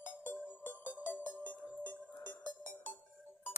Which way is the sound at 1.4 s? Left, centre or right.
Centre.